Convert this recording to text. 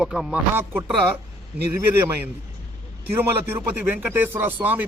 ఒక మహా కుట్ర నిర్వీర్యమైంది. తిరుమల తిరుపతి వెంకటేశ్వర స్వామి.